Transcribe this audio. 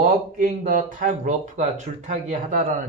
Walking the tightrope가 줄타기 하다라는.